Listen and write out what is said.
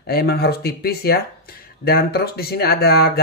Emang harus tipis ya. Dan terus di sini ada